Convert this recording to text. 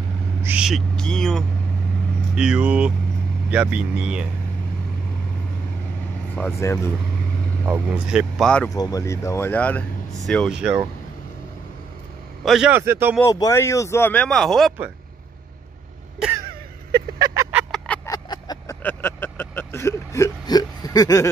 Chiquinho e o Gabininha fazendo alguns reparos. Vamos ali dar uma olhada. Seu João. Ô João, você tomou banho e usou a mesma roupa?